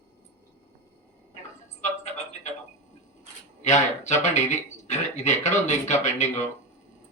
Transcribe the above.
Yeah, చెప్పండి. ఇది ఎక్కడ ఉంది ఇంకా పెండింగ్?